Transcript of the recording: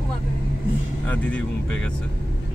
আর দিদি ঘুম পেয়ে গেছে।